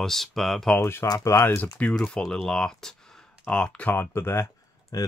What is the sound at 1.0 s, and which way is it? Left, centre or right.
Speech, left.